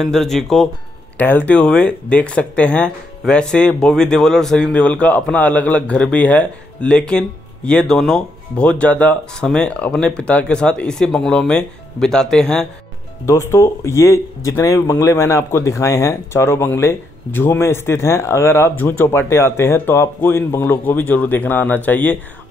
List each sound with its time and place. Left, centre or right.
0.0 s speech: centre